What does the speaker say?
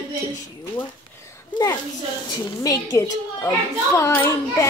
Tissue. Next, to make it a fine.